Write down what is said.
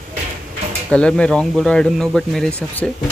Colour में wrong बोल रहा हूँ I don't know, but मेरे हिसाब से।